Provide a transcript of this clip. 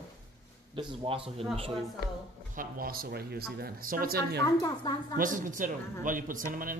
This is wassail here. Let me show you. Hot wassail right here. See that? So what's in here? What's this considered? What, you put cinnamon in?